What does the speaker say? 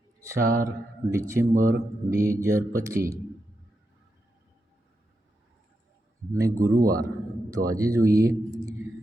4 December 2025 ને ગુરુવાર. તો આજે જોઈએ.